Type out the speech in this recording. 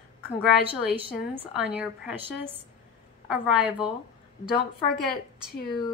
Congratulations on your precious arrival. Don't forget to